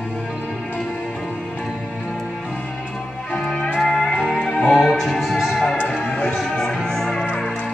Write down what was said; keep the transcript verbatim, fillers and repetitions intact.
Oh, Jesus, I love you this morning.